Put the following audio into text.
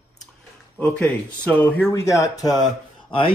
Okay, so here we got, I